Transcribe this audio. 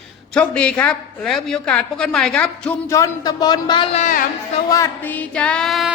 โชคดีครับ แล้วมีโอกาสพบกันใหม่ครับ ชุมชนตำบลบ้านแหลม สวัสดีจ้า